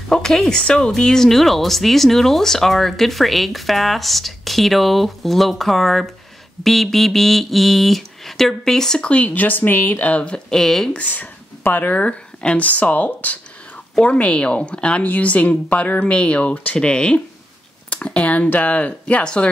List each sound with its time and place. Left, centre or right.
0.1 s speech: centre
9.0 s speech: left
10.6 s speech: centre
10.9 s a woman's voice: left